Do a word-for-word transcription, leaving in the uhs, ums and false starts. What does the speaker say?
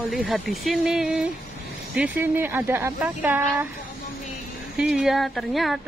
Lihat di sini. Di sini ada apakah? Iya, ternyata.